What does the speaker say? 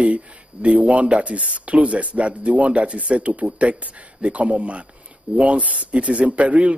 The one that is closest, that the one that is said to protect the common man. Once it is imperiled